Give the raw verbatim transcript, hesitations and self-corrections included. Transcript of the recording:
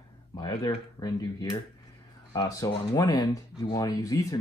My other Rendu here. Uh, so on one end, you want to use Ethernet.